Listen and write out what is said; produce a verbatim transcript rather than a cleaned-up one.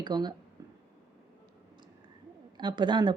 அப்போ தான் அந்த.